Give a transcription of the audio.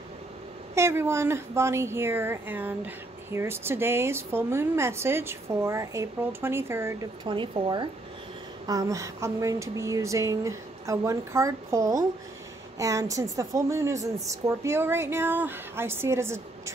Hey everyone, Vonnie here, and here's today's full moon message for April 23rd of 24. I'm going to be using a one card pull, and since the full moon is in Scorpio right now, I see it as a